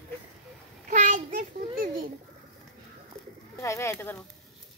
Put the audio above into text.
খাই দে প্রতিদিন। খাইবে, খাইতে পারবো।